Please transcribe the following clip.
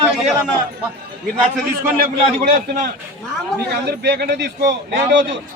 లేదన్నా మీరు నచ్చ తీసుకొని లేకుండా అది కూడా చెప్తున్నా మీకు అందరూ బేకంటే తీసుకో, లేదు.